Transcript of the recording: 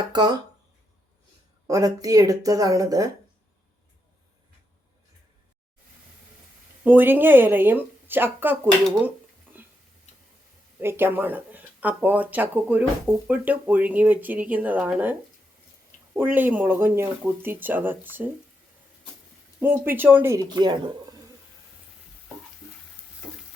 ചക്ക ഒലത്തിയെടുത്തതാണത്. മുരിങ്ങ ഇലയും ചക്കക്കുരുവും വയ്ക്കാമാണ്. അപ്പോൾ ചക്കക്കുരു ഉപ്പിട്ട് പുഴുങ്ങി വെച്ചിരിക്കുന്നതാണ്. ഉള്ളിയും മുളകും ഞാൻ കുത്തി ചതച്ച് മൂപ്പിച്ചുകൊണ്ടിരിക്കുകയാണ്.